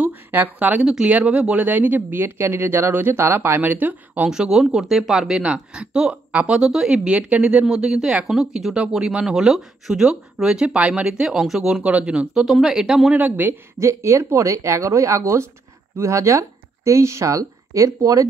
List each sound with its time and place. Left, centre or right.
0.0 s speech: right
0.8 s speech: centre
1.1 s speech: right
4.3 s speech: centre
5.4 s speech: centre
7.6 s speech: centre
8.3 s speech: centre
8.7 s speech: centre
12.4 s speech: centre
13.1 s speech: right
13.7 s speech: right